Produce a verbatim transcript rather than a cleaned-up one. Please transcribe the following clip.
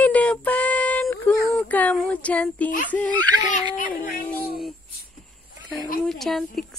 Depanku, kamu cantik sekali. Kamu cantik.